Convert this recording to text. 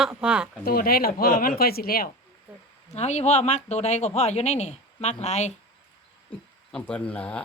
พ่อ ตัวใดล่ะพ่อมันค่อยสิแล้ว เอาอีพ่อมักตัวใดก็พ่ออยู่ในนี่มักหลาย น้ำเพิ่นล่ะ